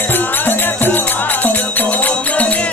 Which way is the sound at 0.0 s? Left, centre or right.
Left.